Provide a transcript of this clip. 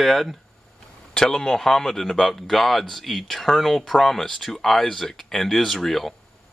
Said, tell a Mohammedan about God's eternal promise to Isaac and Israel.